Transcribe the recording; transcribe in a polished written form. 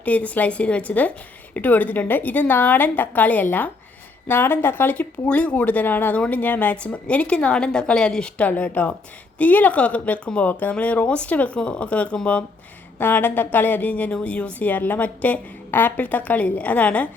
ചെയ്ത് സ്ലൈസ് ചെയ്ത് വെച്ചത് ഇട്ട് കൊടുത്തിട്ടുണ്ട്. ഇത് നാടൻ തക്കാളിയല്ല, നാടൻ തക്കാളിക്ക് പുളി കൂടുതലാണ്. അതുകൊണ്ട് ഞാൻ മാക്സിമം, എനിക്ക് നാടൻ തക്കാളി അധികം ഇഷ്ടമല്ല കേട്ടോ. തീയലൊക്കെ വെക്കുമ്പോൾ ഒക്കെ, നമ്മൾ റോസ്റ്റ് ഒക്കെ വെക്കുമ്പോൾ നാടൻ തക്കാളി അധികം ഞാൻ യൂസ് ചെയ്യാറില്ല. മറ്റേ ആപ്പിൾ തക്കാളി ഇല്ലേ, അതാണ്.